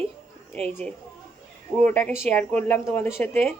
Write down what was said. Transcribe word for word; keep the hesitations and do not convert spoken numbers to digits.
এই যে পুরোটাকে শেয়ার করলাম তোমাদের সাথে।